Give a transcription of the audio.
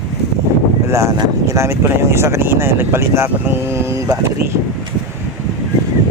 Wala na. Ginamit ko na yung isa kanina eh. Nagpalit na ako ng battery.